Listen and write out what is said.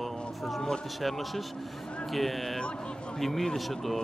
θεσμό της Ένωσης και πλημμύρισε το